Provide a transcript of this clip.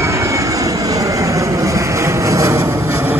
(no speech)